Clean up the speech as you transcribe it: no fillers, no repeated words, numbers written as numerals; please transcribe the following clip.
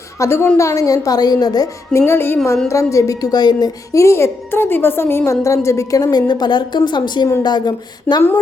അതുകൊണ്ടാണ് ഞാൻ പറയുന്നത് നിങ്ങൾ ഈ മന്ത്രം ജപിക്കുക എന്ന്. ഇനി എത്ര ദിവസം ഈ മന്ത്രം ജപിക്കണം എന്ന് പലർക്കും സംശയമുണ്ടാകും. നമ്മുടെ